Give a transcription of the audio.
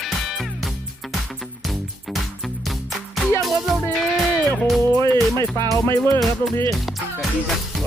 เยี่ยมครับลูกนี้โอ้ยไม่ฟาวไม่เวอร์ครับลูกนี้ ดีครับ